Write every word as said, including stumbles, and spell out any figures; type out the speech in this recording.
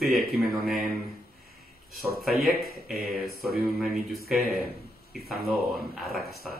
Ekimen honen sortzaileek e, zoriondu nahi nituzke izan don arrakastagatik.